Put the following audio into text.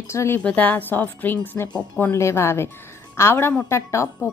Literally બધા soft drinks ને popcorn લેવા આવે. આવડા મોટા ટબ.